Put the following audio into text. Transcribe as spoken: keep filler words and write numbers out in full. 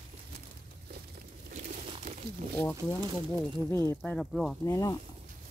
ออกเหลืองโบโบเพเวไปรอบๆแน่เนาะ